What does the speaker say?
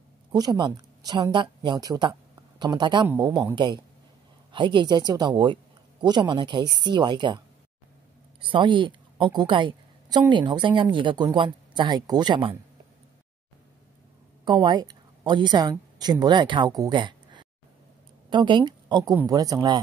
古淖文唱得又跳得，同埋大家唔好忘記喺記者招待會，古淖文係企 C 位嘅，所以我估計中年好聲音2嘅冠軍就係古淖文。各位，我以上全部都係靠估嘅，究竟我估唔估得中呢？